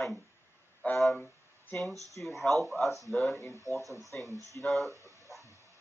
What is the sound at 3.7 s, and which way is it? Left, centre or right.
Speech, right.